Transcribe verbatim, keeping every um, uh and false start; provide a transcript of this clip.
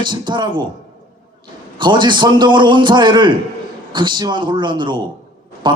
침탈하고 거짓 선동으로 온 사회를 극심한 혼란으로.